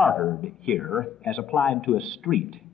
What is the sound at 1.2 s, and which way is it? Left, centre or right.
Speech, left.